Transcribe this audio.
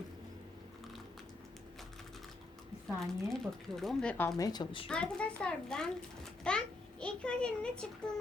Bir saniye bakıyorum ve almaya çalışıyorum. Arkadaşlar ben ilk önce ne çıktığını